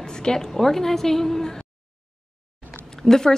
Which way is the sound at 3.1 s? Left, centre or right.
Centre.